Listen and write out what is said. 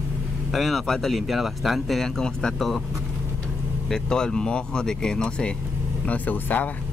Todavía nos falta limpiar bastante, vean cómo está todo. De todo el mojo, de que no se usaba.